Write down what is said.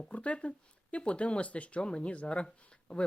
Крутити і подивимося, що мені зараз.